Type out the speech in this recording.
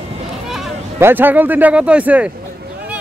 ভাই ছাগল তিনটা কত হয়েছে?